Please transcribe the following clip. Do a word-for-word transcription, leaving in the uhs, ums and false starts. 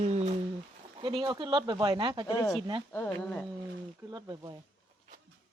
เดี๋ยวนี้เอาขึ้นรถบ่อยๆนะเขาจะได้ชินนะ เออนั่นแหละ ขึ้นรถบ่อยๆ